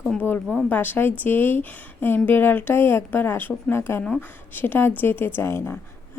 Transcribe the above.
বলবো, বাসায় যেই বেড়ালটাই একবার আসুক না কেন সেটা আর যেতে চায় না।